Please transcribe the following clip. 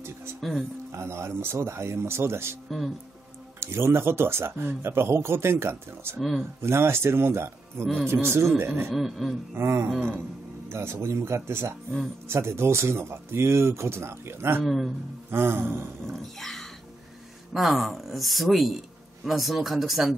っていうかさ、あれもそうだ、肺炎もそうだし、いろんなことはさ、やっぱり方向転換っていうのをさ、促してるもんだ、気もするんだよね。だからそこに向かってさ、さてどうするのかということなわけよな。いや、まあすごい、まあその監督さん。